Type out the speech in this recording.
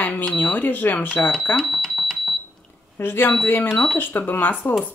Меню, режим жарка. Ждем 2 минуты, чтобы масло успело.